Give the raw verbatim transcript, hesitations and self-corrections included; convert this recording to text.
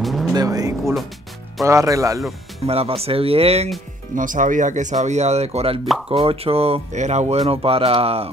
de vehículos. Puedo arreglarlo. Me la pasé bien. No sabía que sabía decorar bizcocho. Era bueno para